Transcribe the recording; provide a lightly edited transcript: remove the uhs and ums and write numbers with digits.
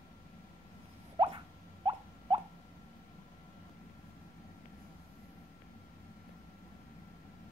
(no speech)